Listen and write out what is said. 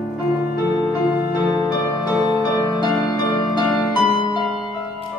(no speech)